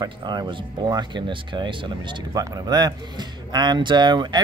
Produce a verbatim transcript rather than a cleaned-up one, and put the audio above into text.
I was black in this case, so let me just stick a black one over there. And um,